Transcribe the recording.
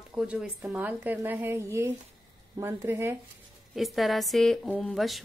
आपको जो इस्तेमाल करना है ये मंत्र है इस तरह से, ओम वश।